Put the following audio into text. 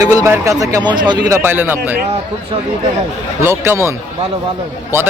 সাদিকুল ভাইয়ের কাছে কেমন সহযোগিতা পাইলেন আপনি? খুব সহযোগিতা ভাই। লোক কেমন? ভালো ভালো। কথা।